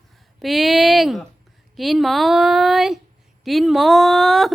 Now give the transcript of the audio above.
ปิง กินไหม กินไหม